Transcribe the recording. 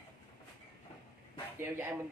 Chiều dài mình.